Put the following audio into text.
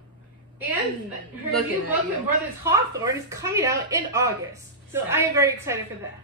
And her new book, The Brothers Hawthorne, is coming out in August. So I am very excited for that.